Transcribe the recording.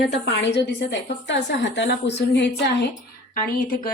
आता पाणी जो दिसत आहे फक्त असं हाताला पुसून घ्यायचं आहे आणि इथे.